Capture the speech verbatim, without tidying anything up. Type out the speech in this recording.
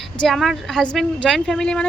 যে আমার husband joint family মানে।